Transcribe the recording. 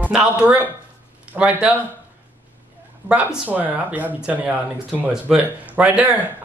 Now off the rip, right there. Bro, I be swearing, I be telling y'all niggas too much, but right there,